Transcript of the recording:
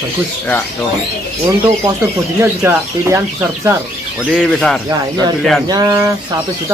Bagus. Ya, tuh. Untuk postur bodinya juga pilihan besar-besar. Bodi besar. Ya, ini harganya 1.200.000.